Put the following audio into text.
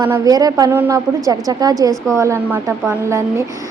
మనం వేరే పని ఉన్నప్పుడు చకచకా చేసుకోవాలన్నమాట పనులన్నీ.